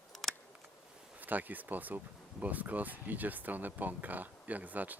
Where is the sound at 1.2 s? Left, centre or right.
Right.